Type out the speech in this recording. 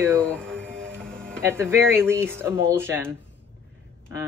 At the very least, emulsion.